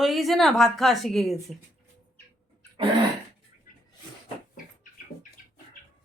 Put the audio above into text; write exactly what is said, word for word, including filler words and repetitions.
হয়ে গেছে না, ভাত খাওয়া শিখে গেছে।